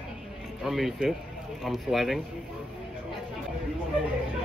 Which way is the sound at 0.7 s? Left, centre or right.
Centre.